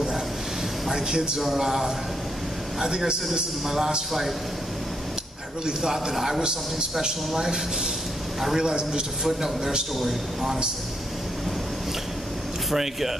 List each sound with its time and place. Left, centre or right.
0.9 s a man's voice: right
1.4 s a man's voice: centre
3.6 s a man's voice: centre
5.8 s a man's voice: centre
6.4 s a man's voice: right
9.9 s a man's voice: centre
12.7 s a man's voice: centre